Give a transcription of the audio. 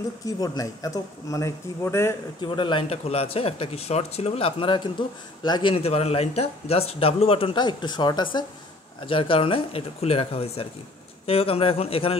Keyboard নাই, এত মানে কিবোর্ডের লাইনটা খোলা আছে, একটা কি শর্ট ছিল বলে আপনারা কিন্তু লাগিয়ে নিতে পারেন লাইনটা। জাস্ট ডাব্লু বাটনটা একটু শর্ট আছে, যার কারণে এটা খুলে রাখা হয়েছে আর কি। যাই হোক, আমরা এখন এখানে।